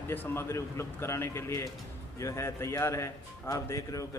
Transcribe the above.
खाद्य सामग्री उपलब्ध कराने के लिए जो है तैयार है। आप देख रहे हो।